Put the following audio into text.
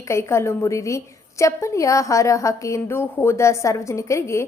ಕೈಕಾಲು ಮುರಿರಿ, ಚಪ್ಪಲಿಯ ಹಾರ ಹಾಕಿ ಎಂದು ಹೋದ ಸಾರ್ವಜನಿಕರಿಗೆ.